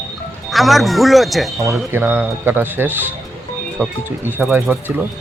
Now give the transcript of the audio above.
আমার ভুল হচ্ছে। আমাদের কেনাকাটা শেষ, সব কিছু ইশারায় হচ্ছিল।